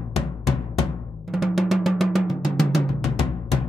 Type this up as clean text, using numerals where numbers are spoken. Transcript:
(no speech)